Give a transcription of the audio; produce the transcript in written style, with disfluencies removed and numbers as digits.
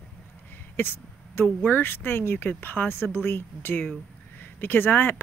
It's the worst thing you could possibly do, because I